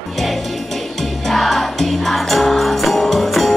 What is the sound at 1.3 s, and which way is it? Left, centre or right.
Music, centre.